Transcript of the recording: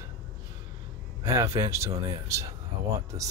Half inch to an inch. I want to